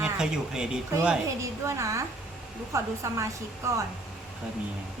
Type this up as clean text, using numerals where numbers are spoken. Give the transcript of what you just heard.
เคยอยู่ Pledis เคย ด้วย อยู่ Pledis ด้วยนะ ดูขอดูสมาชิกก่อน เคยมี